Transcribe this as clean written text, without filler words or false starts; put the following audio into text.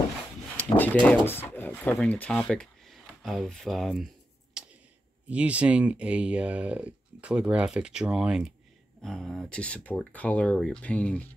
And today I was covering the topic of using a calligraphic drawing to support color or your painting.